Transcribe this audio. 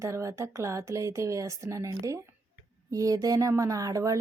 తర్వాత క్లాత్లు అయితే వేస్తున్నానండి. ఏదైనా మన ఆడవాళ్ళు.